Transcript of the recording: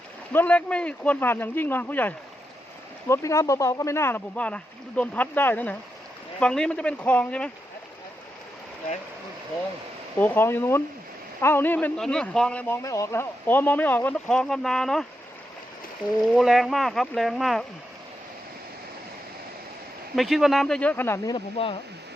รถเล็กไม่ควรผ่านอย่างยิ่งนะผู้ใหญ่ รถปิกอัพเบาๆก็ไม่น่านะผมว่านะโดนพัดได้นะนะฝั่งนี้มันจะเป็นคลองใช่ไหม ไหนคลอง โอ้คลองอยู่นู้นอ้าวนี่เป็น ตอนนี้คลองเลยมองไม่ออกแล้ว โอ้มองไม่ออกว่าคลองกับนาเนาะโอ้แรงมากครับ แรงมาก ไม่คิดว่าน้ำจะเยอะขนาดนี้นะผมว่า